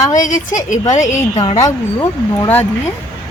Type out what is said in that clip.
হয়ে গেছে। এবারে এই দাঁড়াগুলো নোড়া দিয়ে।